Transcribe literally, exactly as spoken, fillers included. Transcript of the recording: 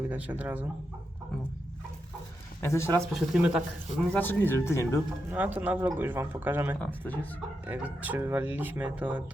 Widać od razu. No. Więc jeszcze raz prześwietlimy tak, no za trzy dni, żeby tydzień był. No a to na vlogu już wam pokażemy, A, to też jest. e, czy wywaliliśmy to.